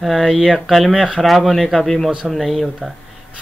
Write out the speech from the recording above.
ये कलमें ख़राब होने का भी मौसम नहीं होता।